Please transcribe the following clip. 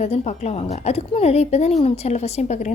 பார்க்கலாம் வாங்க. அதுக்கு முன்னாடி இப்போ தான் நீங்கள் நம்ம சேனலை ஃபஸ்ட் டைம் பார்க்குறீங்க.